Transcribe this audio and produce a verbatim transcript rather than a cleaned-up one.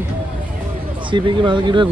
छिमेकी मार्केटमा।